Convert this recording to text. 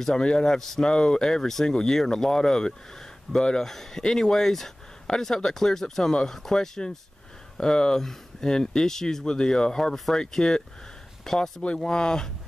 I mean, I'd have snow every single year and a lot of it. But anyways, I just hope that clears up some questions and issues with the Harbor Freight kit. Possibly why.